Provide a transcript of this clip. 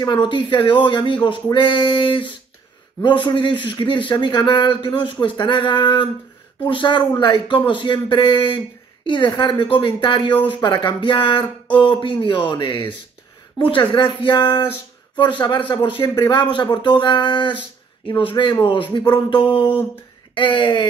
Noticia de hoy, amigos culés. No os olvidéis suscribirse a mi canal, que no os cuesta nada, pulsar un like como siempre y dejarme comentarios para cambiar opiniones. Muchas gracias. Forza Barça por siempre, vamos a por todas y nos vemos muy pronto.